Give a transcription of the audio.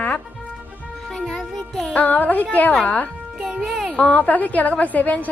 บ ไปนะพี่เจ อ๋อแล้วพี่เกลเหรอ เจเว่น อ๋อไปรับพี่เกลแล้วก็ไปเซเว่นใช่